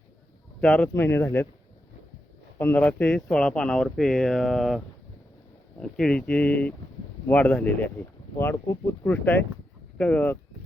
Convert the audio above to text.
4च महिने झालेत. 15 ते 16 पानावर केळीची वाढ झालेली आहे. वाढ खूप उत्कृष्ट आहे.